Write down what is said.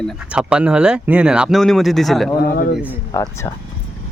56 হলে নিয়ে নেন, আপনি অনুমতি দিয়েছিলেন? অনুমতি দিয়েছি। আচ্ছা।